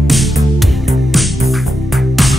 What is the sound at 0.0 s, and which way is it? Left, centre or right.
Music, centre.